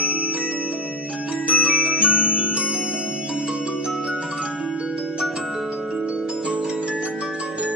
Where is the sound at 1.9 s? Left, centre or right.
Right.